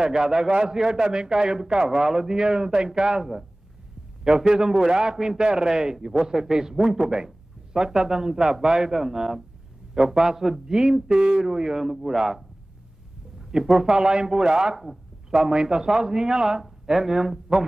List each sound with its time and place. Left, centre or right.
0.0 s a man's voice: centre
11.1 s a man's voice: right
11.4 s a man's voice: centre
13.4 s a sound: centre
13.7 s a man's voice: centre
14.8 s a man's voice: centre